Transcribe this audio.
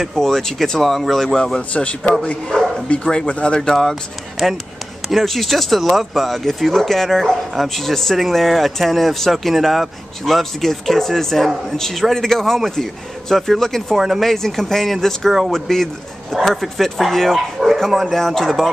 Pit bull that she gets along really well with, so she'd probably be great with other dogs. And you know, she's just a love bug. If you look at her, she's just sitting there, attentive, soaking it up. She loves to give kisses, and she's ready to go home with you. So if you're looking for an amazing companion, this girl would be the perfect fit for you. Come on down to the